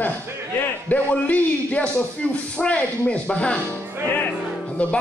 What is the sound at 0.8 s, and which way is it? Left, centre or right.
Speech, left.